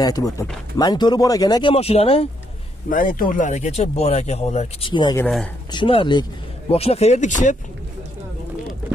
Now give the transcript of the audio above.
Aytib o'tdim. Monitori bor ekan aka mashinani. Monitorlarigacha bor aka, hozir kichkinagina. Tushunarli. Mashina qayerda shef?